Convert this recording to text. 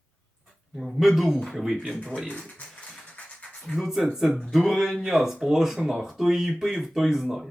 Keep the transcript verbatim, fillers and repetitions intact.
Медовухи вип'ємо твоєї. Ну це, це дурня сплошна. Хто її пив, той знає.